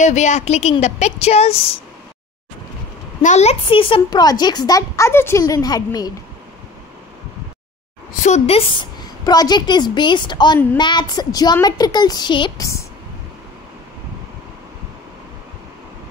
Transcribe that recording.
Here we are clicking the pictures. Now let's see some projects that other children had made. So this project is based on maths geometrical shapes.